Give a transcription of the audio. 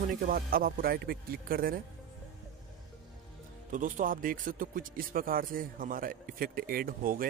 होने के बाद अब आपको राइट पे क्लिक कर देना है। तो दोस्तों आप देख सकते हो कुछ इस प्रकार से हमारा इफेक्ट ऐड हो गया।